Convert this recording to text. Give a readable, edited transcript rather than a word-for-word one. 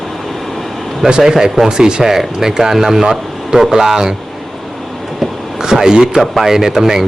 และใช้ไขควงสี่แฉกในการนำน็อตตัวกลาง ไขยึดกลับไปในตำแหน่ง